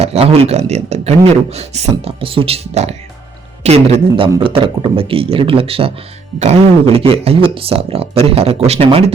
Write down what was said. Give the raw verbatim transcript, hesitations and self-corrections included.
ರಾಹುಲ್ ಗಾಂಧಿ ಅಂತ ಗಣ್ಯರು ಸಂತಾಪ ಸೂಚಿಸಿದ್ದಾರೆ. ಕೇಂದ್ರದಿಂದ ಮೃತರ ಕುಟುಂಬಕ್ಕೆ ಎರಡು ಲಕ್ಷ, ಗಾಯಾಳುಗಳಿಗೆ ಐವತ್ತು ಸಾವಿರ ಪರಿಹಾರ ಘೋಷಣೆ ಮಾಡಿದ್ರು.